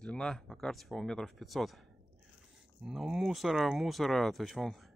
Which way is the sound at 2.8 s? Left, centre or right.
Centre.